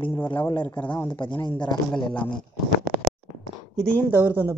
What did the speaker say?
அப்படிங்கிற ஒரு லெவலில் இருக்கிறதா வந்து பார்த்திங்கன்னா இந்த ரகங்கள் எல்லாமே. இதையும் தவிர்த்து வந்து.